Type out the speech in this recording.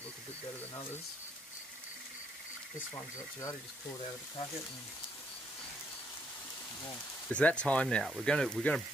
Look a bit better than others. This one's not too hard, you just pull it out of the packet and yeah. It's that time now. We're gonna